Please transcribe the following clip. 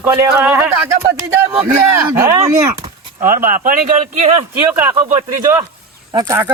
લેવા. કાકા ભત્રીજા મોકલ્યા. હે? ઓર બાપાની ગલતી હે, ચિયો કાકો ભત્રીજો. આ કાકા.